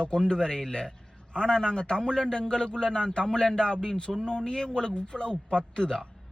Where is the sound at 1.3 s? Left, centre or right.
Left.